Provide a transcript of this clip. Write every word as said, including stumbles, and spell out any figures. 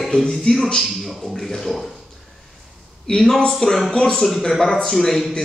Di tirocinio obbligatorio. Il nostro è un corso di preparazione intensiva.